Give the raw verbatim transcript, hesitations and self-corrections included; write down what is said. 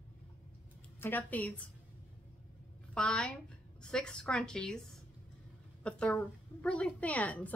I got these five, six scrunchies, but they're really thin.